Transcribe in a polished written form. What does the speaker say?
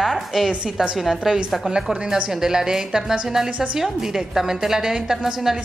Citación a entrevista con la coordinación del área de internacionalización, directamente el área de internacionalización.